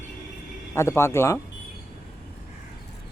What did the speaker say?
அது பார்க்கலாம்.